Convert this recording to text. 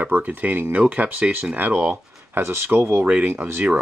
Pepper containing no capsaicin at all has a Scoville rating of 0.